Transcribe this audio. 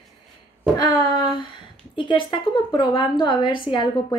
Y que está como probando a ver si algo puede.